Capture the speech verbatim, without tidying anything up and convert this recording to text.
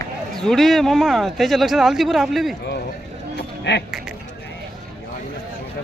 जोडी मामा त्याच्या लक्षात आलती बरं आपले बी. हो हो.